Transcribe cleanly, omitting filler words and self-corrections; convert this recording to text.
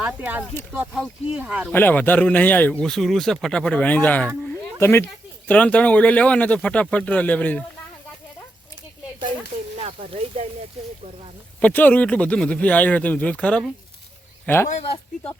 આ તે આવજી તો સૌથી સારું. એટલે વધારે રૂ નહીં આવ્યું, ઓછું રૂ છે, ફટાફટ વેણી જાય. તમે ત્રણ ત્રણ ઓલો લેવો ને તો ફટાફટ લેવરી. તૈન તૈન ના પર રહી જાય ને કેવું કરવાનું? પચો રૂ એટલું બધું મધુફી આવ્યું હોય, તમે જોત ખરાબ હે. કોઈ વસ્તી તો.